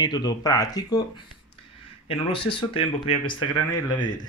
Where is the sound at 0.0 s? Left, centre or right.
Centre.